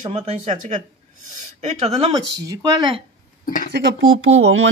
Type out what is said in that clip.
什么东西啊？这个，哎，长得那么奇怪嘞，这个波波纹纹。